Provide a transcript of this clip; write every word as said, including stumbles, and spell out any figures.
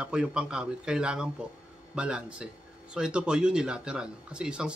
Po yung pangkawit, kailangan po balanse. So ito po unilateral kasi isang